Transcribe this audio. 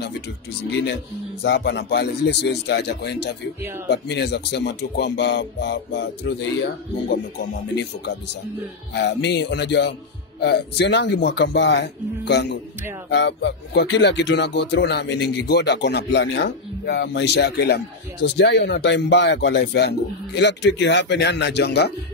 Na vitu zingine za hapa na pale, zile siwezi taja kwa interview, but mi naweza kusema tu kwamba through the year Mungu amekuwa mwaminifu kabisa. Mi unajua, sionangi mwaka mbaya kwangu. Kwa kila kitu na go through naaminingi God akona plan ya maisha ya kila mtu. So sijaiona time mbaya kwa life yangu. Kila kitu ikihappen, yani najonga.